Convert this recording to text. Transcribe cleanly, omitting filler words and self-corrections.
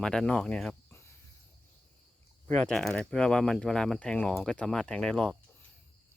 มาด้านนอกเนี่ยครับ เพื่อจะอะไรเพื่อว่ามันเวลามันแทงหน่อก็สามารถแทงได้รอบ